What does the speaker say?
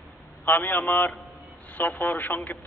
আমি আমার সফর সংক্ষিপ্ত।